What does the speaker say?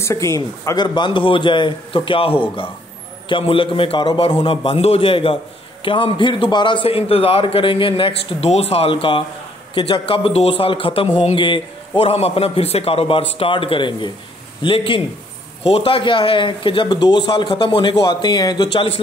Scheme अगर बंद हो जाए तो क्या होगा? क्या मुल्क में कारोबार होना बंद हो जाएगा? क्या हम फिर दोबारा से इंतज़ार करेंगे नेक्स्ट 2 साल का कि जब कब 2 साल ख़त्म होंगे और हम अपना फिर से कारोबार स्टार्ट करेंगे? लेकिन होता क्या है कि जब 2 साल ख़त्म होने को आते हैं, जो 40